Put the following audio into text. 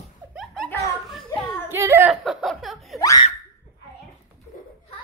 Get it!